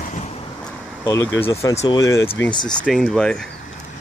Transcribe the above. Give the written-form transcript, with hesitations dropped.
Oh look, there's a fence over there that's being sustained by